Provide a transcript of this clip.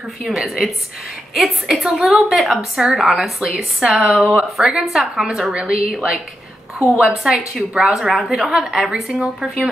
Perfume is. It's a little bit absurd, honestly. So fragrance.com is a really like cool website to browse around. They don't have every single perfume.